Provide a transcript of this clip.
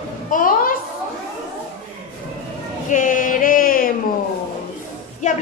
Os queremos.